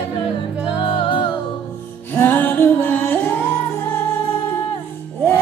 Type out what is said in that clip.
How do I ever?